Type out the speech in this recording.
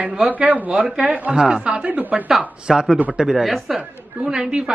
Handwork है, work है और इसके साथ है दुपट्टा, साथ में दुपट्टा भी रहेगा। Yes sir, 295।